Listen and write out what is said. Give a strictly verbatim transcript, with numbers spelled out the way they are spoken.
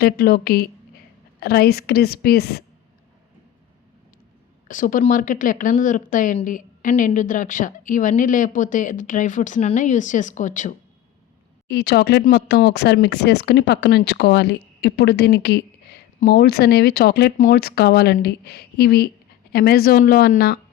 చాక్లెట్లోకి rice Krispies super మార్కెట్లో ఎక్కడైనా దొరుకుతాయండి. అండ్ ఎండు ద్రాక్ష, ఇవన్నీ లేకపోతే డ్రై ఫ్రూట్స్నన్నా యూస్ చేసుకోవచ్చు. ఈ చాక్లెట్ మొత్తం ఒకసారి మిక్స్ చేసుకుని పక్కన ఉంచుకోవాలి. ఇప్పుడు దీనికి మౌల్డ్స్ అనేవి చాక్లెట్ మౌల్డ్స్ కావాలండి. ఇవి అమెజాన్లో అన్న.